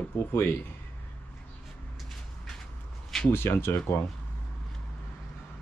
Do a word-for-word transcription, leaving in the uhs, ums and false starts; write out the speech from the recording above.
不会互相遮光。